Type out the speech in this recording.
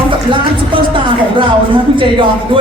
กับล้านซุปเปอร์สตาร์ของเรานะฮะคุณเจยองด้วย